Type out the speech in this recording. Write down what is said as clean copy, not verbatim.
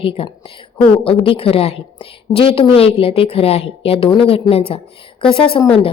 का? हो, अगदी खरं आहे. जे तुम्ही ऐकलं ते खरं आहे. या दोन घटनांचा कसा संबंध?